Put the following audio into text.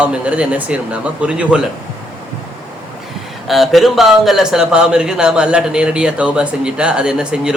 பாவம்ங்கிறது என்ன செய்யணும், நாம புரிஞ்சு கொள்ளணும். பெரும்பாவங்கள்ல சில பாவம் இருக்கு, நாம அல்லாட்ட நேரடியா தௌபா செஞ்சுட்டா அது என்ன செஞ்சிரும்?